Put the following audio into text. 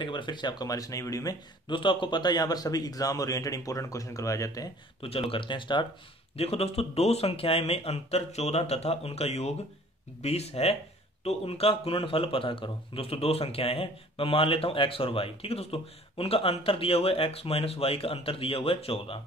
एक बार फिर से आपका हमारी इस नई वीडियो में। दोस्तों आपको पता है यहाँ पर सभी exam oriented important question करवाए जाते हैं, तो चलो करते हैं स्टार्ट। देखो दोस्तों, दो संख्याएं में अंतर 14 तथा उनका योग 20 है, तो उनका गुणनफल पता करो। दोस्तों दो संख्याएं हैं, मैं मान लेता हूँ x और y, ठीक है दोस्तों। उनका अंतर दिया हुआ है x minus Y का अंतर दिया हुआ है 14।